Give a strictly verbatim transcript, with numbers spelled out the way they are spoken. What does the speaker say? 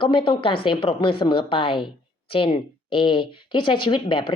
ก็ไม่ต้องการเสียงปรบมือเสมอไป เช่น เอ ที่ใช้ชีวิตแบบ